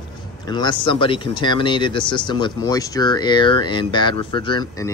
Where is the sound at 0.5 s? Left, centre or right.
Centre.